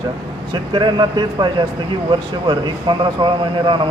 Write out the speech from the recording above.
शेतकऱ्यांना तेच पाहिजे असतं की वर्षभर एक 15-16 महिने रानामध्ये.